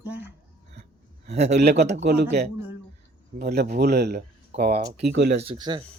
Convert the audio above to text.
হইলে কথা কলু কে? বললে ভুল হইল। কওয়া কি কইল শিখছে?